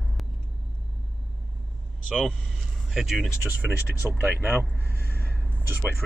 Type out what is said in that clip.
So, head unit's just finished its update now. Just wait for